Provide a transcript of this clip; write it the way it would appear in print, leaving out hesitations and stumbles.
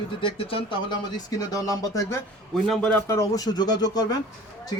যদি দেখতে চান তাহলে আমাদের স্ক্রিনে দেওয়া নাম্বার থাকবে, ওই নাম্বারে আপনারা অবশ্যই যোগাযোগ করবেন। ঠিক।